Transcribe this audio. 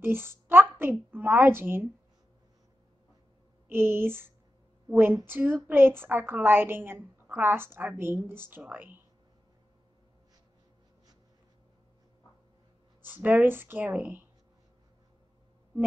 Destructive margin is when two plates are colliding and crust are being destroyed. It's very scary.